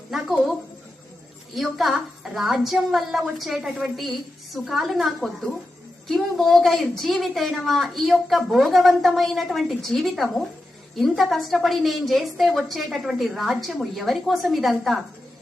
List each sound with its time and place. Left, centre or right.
0.1 s speech: centre
1.5 s a woman's voice: centre